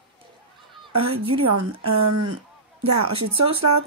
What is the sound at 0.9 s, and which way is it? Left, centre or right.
Speech, right.